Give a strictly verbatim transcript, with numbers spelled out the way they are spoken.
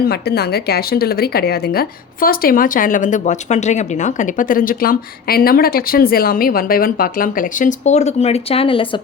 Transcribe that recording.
மட்டும்தாங்க, cash on delivery கிடையாதுங்க. First டைமாக சேனலை வந்து வாட்ச் பண்ணுறீங்க அப்படின்னா கண்டிப்பாக தெரிஞ்சுக்கலாம். அண்ட் நம்மளோட கலெக்ஷன்ஸ் எல்லாமே one by one பார்க்கலாம். கலெக்ஷன்ஸ் போகிறதுக்கு முன்னாடி சேனலை.